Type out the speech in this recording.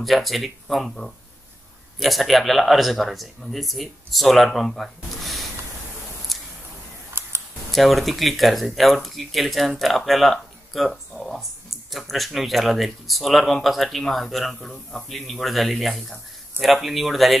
ऊर्जा चलित पंप यासाठी आपल्याला अर्ज करायचा आहे, म्हणजेच हे सोलार पंप आहे, त्यावरती क्लिक करायचं आहे. त्यावरती क्लिक केल्याच्या नंतर आपल्याला एक प्रश्न विचारला जाईल की सोलार पंपासाठी महावितरणकडून आपली निवड झालेली आहे का. जर आपली निवड झालेली